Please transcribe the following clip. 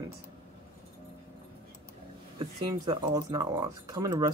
It seems that all is not lost. Come and